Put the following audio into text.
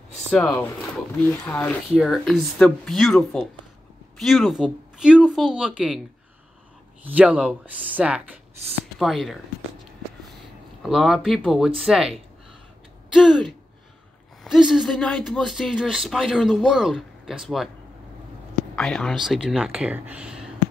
So, what we have here is the beautiful, beautiful, beautiful looking yellow sac spider. A lot of people would say, dude, this is the 9th most dangerous spider in the world. Guess what? I honestly do not care.